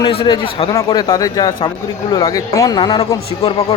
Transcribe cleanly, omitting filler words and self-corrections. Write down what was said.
যে সাধনা করে তাদের যা সামগ্রীগুলো লাগে, যেমন নানা রকম শিকড় বাকড়।